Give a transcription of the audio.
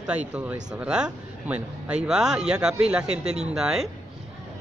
Y todo eso, ¿verdad? Bueno, ahí va y a capela, gente linda, ¿eh?